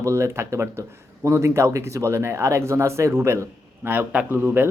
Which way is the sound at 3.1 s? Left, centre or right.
Right.